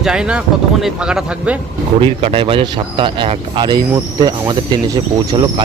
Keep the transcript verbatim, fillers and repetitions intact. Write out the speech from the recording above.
জানি না কতক্ষণ এই ফাঁকাটা থাকবে। ঘড়ির কাটায় বাজে সাতটা এক, আর এই মুহূর্তে আমাদের ট্রেন এসে পৌঁছালো।